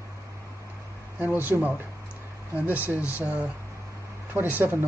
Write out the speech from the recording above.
And we'll zoom out. And this is 27